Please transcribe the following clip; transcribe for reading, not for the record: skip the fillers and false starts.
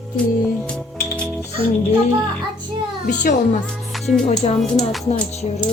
Bitti. Şimdi bir şey olmaz. Şimdi ocağımızın altını açıyoruz.